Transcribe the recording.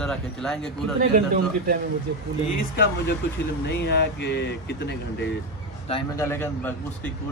रख के चलाएंगे कूलर। कितने घंटे उनकी टाइमिंग होती है कूलर? इसका मुझे कुछ इल्म नहीं है कि कितने घंटे टाइमिंग का, लेकिन उसकी।